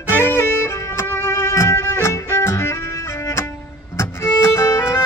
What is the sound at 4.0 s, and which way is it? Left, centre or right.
Violin, left.